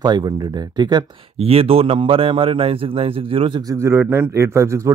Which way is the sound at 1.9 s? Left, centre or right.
Right.